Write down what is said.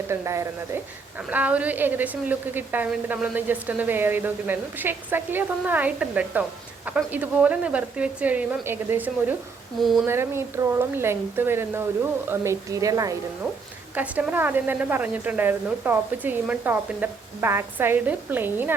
ഉണ്ടായിരുന്നത്. നമ്മൾ ആ ഒരു ഏകദേശം ലുക്ക് കിട്ടാൻ വേണ്ടി നമ്മളൊന്ന് ജസ്റ്റ് ഒന്ന് വെയർ ചെയ്ത് നോക്കിയിട്ടുണ്ടായിരുന്നു. പക്ഷേ എക്സാക്ട്ലി അതൊന്നും ആയിട്ടില്ല കേട്ടോ. അപ്പം ഇതുപോലെ നിവർത്തി വെച്ച് കഴിയുമ്പം ഏകദേശം ഒരു 3.5 മീറ്ററോളം ലെങ്ത്ത് വരുന്ന ഒരു മെറ്റീരിയൽ ആയിരുന്നു. കസ്റ്റമർ ആദ്യം തന്നെ പറഞ്ഞിട്ടുണ്ടായിരുന്നു, ടോപ്പ് ചെയ്യുമ്പം ടോപ്പിന്റെ back side plain.